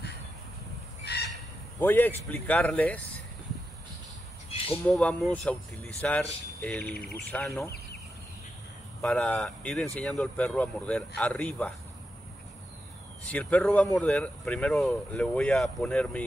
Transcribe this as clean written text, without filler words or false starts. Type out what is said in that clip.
Voy a explicarles cómo vamos a utilizar el gusano para ir enseñando al perro a morder arriba. Si el perro va a morder, primero le voy a poner mi